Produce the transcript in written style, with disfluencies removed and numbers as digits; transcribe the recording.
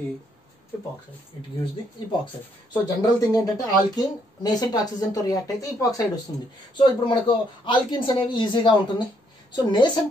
Epoxide. It gives the epoxide. So general thing ఏంటంటే alkene nascent ఆక్సిజన్తో react అయితే epoxide వస్తుంది. So ఇప్పుడు మనకు ఆల్కిన్స్ అనేవి ఈజీగా ఉంటుంది. So nascent